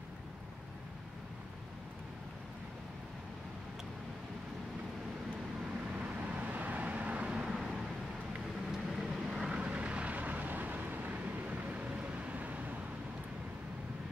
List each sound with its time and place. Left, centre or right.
5.9 s vehicle: right
7.3 s vehicle: centre
8.7 s vehicle: centre
9.6 s vehicle: right